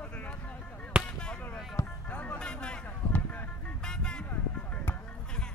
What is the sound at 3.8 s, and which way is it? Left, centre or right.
Vehicle, centre.